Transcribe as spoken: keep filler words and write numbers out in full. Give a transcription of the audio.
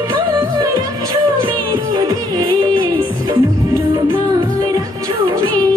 राख्छु मेरो देश, मुटुमा राख्छु।